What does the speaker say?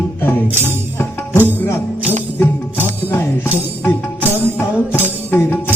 তাই হোক রাত হোক দিন, ভাবনায় সঙ্গীত, গানটাও ছন্দের।